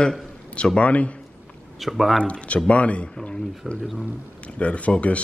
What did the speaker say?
Chobani? Chobani. Chobani. Hold on, let me focus on that. That focus.